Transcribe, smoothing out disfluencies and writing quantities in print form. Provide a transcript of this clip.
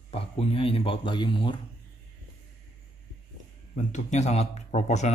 Pakunya ini baut lagi mur. Bentuknya sangat proporsional.